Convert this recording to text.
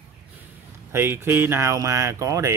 Thì khi nào mà có điện.